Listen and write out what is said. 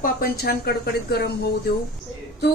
आपण छान कडकडीत गरम होऊ देऊ. तूप.